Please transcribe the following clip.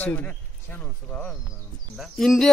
India.